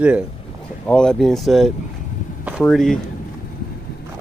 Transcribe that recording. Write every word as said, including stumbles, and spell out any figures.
Yeah, all that being said, pretty.